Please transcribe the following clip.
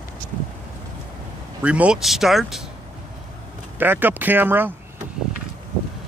Remote start, backup camera.